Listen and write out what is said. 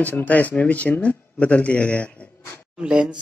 क्षमता, इसमें भी चिन्ह बदल दिया गया है। लेंस।